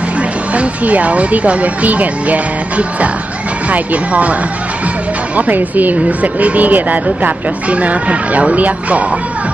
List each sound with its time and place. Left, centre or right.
0.6 s speech: right
3.7 s speech: right